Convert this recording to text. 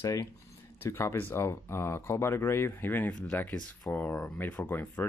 Say 2 copies of Call by the Grave, even if the deck is made for going first.